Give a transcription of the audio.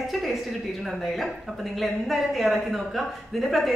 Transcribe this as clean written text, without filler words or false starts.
Taste കിട്ടിയിട്ടുണ്ട് എന്തായാലും. അപ്പൊ നിങ്ങൾ എന്തായാലും തയ്യാറാക്കി നോക്കുക. ഇതിന്റെ പ്രത്യേകത.